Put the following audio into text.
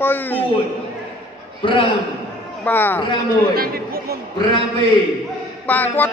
4 5 បាទ 6 7 បាទគាត់។